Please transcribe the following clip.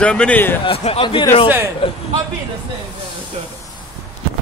Germany. Auf Wiedersehen. Auf Wiedersehen.